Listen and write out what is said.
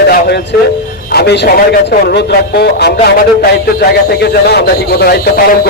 দেওয়া হয়েছে। আমি সবার কাছে অনুরোধ রাখবো, আমরা আমাদের দায়িত্বের জায়গা থেকে যেন আমরা ঠিকমতো দায়িত্ব পালন।